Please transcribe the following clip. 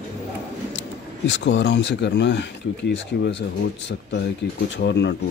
इसको आराम से करना है क्योंकि इसकी वजह से हो सकता है कि कुछ और ना टूट।